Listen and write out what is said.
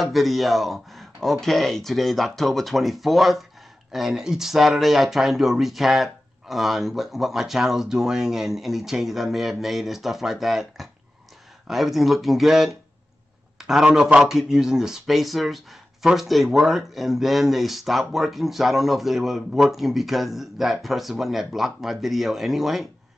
Video. Okay, today is October 24th, and each Saturday I try and do a recap on what my channel is doing and any changes I may have made and stuff like that. Everything's looking good. I don't know if I'll keep using the spacers. First they worked and then they stopped working, so I don't know if they were working because that person wouldn't have blocked my video anyway.